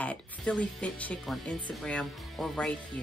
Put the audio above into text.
At Philly Fit Chick on Instagram or right here.